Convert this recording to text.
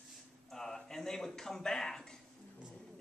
And they would come back.